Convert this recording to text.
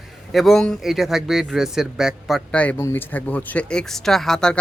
এবং এইটা থাকবে ড্রেসের ব্যাক পার্টটা এবং নিচে থাকবে হচ্ছে এক্সট্রা হাতার।